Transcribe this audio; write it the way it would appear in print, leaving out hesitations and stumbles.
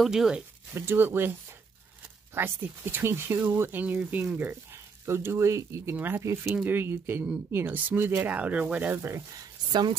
Go do it, but do it with plastic between you and your finger. Go do it. You can wrap your finger. You can, you know, smooth it out or whatever.